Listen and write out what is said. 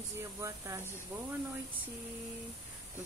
Dia, boa tarde, boa noite. No